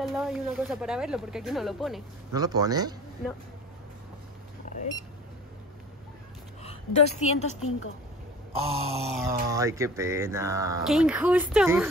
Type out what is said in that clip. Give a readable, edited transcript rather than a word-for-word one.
Al lado hay una cosa para verlo, porque aquí no lo pone. ¿No lo pone? No. A ver. 205. ¡Ay, qué pena! ¡Qué injusto! ¡Qué